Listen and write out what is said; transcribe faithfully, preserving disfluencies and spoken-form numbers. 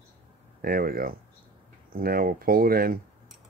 There we go. Now we'll pull it in.